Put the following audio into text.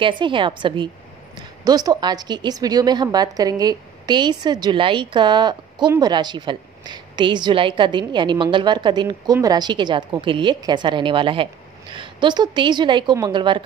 कैसे हैं आप सभी दोस्तों? आज की इस वीडियो में हम बात करेंगे 23 जुलाई का कुंभ राशिफल। 23 जुलाई का दिन यानी मंगलवार का दिन कुंभ राशि के जातकों के लिए कैसा रहने वाला है। दोस्तों 23 जुलाई को मंगलवार।